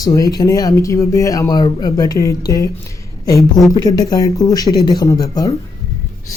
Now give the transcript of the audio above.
So এখানে আমি কিভাবে আমার ব্যাটারিতে এই ভোল্টমিটারটা কানেক্ট করবো সেটাই দেখানোর ব্যাপার।